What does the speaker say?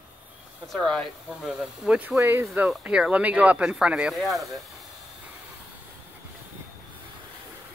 That's all right. We're moving. Which way is the... Here, let me go up in front of you. Stay out of it.